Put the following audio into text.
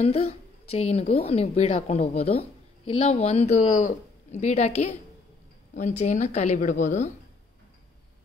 ಒಂದು ಚೈನ್ಗೂ ನೀವು ಬೀಡ್ ಹಾಕ್ಕೊಂಡು ಹೋಗ್ಬೋದು, ಇಲ್ಲ ಒಂದು ಬೀಡ್ ಹಾಕಿ ಒಂದು ಚೈನ್ನ ಖಾಲಿ ಬಿಡ್ಬೋದು.